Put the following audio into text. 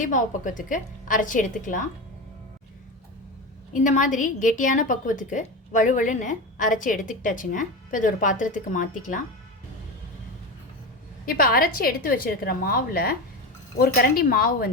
மாவு பக்குவத்துக்கு அரைச்சி எடுத்துக்கலாம். இந்த மாதிரி கெட்டியான பக்குவத்துக்கு வழுவழுன்னு அரைச்சி எடுத்துக்கிட்டாச்சுங்க. இப்போ இது ஒரு பாத்திரத்துக்கு மாற்றிக்கலாம். இப்போ அரைச்சி எடுத்து வச்சுருக்கிற மாவில் ஒரு கரண்டி மாவு.